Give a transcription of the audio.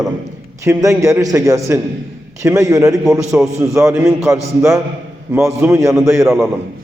Kimden gelirse gelsin, kime yönelik olursa olsun zalimin karşısında mazlumun yanında yer alalım.